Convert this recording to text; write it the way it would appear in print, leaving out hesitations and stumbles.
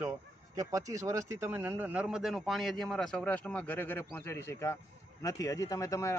કે 25 વર્ષથી તમે નર્મદાનું પાણી હજી અમારા સૌરાષ્ટ્રમાં ઘરે ઘરે પહોંચાડી શક્યા નથી. હજી તમે.